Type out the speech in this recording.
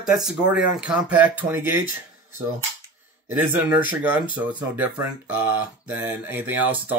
That's the Gordion Compact 20 gauge. So it is an inertia gun, so it's no different than anything else. It's